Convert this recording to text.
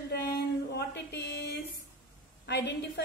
Children, what it is? Identify.